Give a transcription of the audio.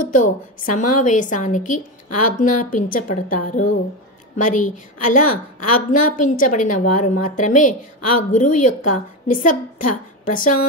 తో సమావేశానికి ఆజ్ఞాపించబడతారు. మరి అలా ఆజ్ఞాపించబడిన వారు మాత్రమే ఆ గురువు యొక్క నిశ్శబ్ద.